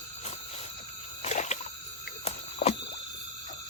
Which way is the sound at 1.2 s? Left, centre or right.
Left.